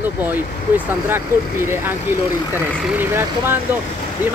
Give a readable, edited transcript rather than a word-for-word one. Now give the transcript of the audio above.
Poi questo andrà a colpire anche i loro interessi. Quindi mi raccomando,